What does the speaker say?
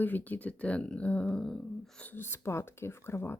Ви відійдете спадки в кроватку.